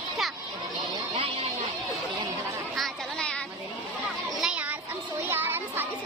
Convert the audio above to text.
क्या? हाँ चलो ना यार, नहीं यार, I am sorry यार, I am.